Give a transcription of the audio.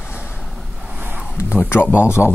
Like drop bowls all